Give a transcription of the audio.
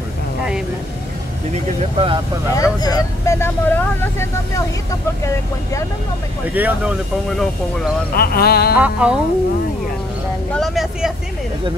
Ay, Tiene que ser palabras, o sea. Él me enamoró no haciendo mi ojito porque de cuentearme no me Es que yo donde pongo el ojo pongo la bala. Solo me hacía así, mire.